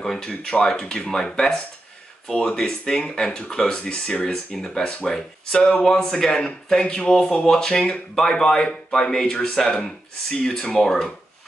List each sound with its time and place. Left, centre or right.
0.0 s speech: centre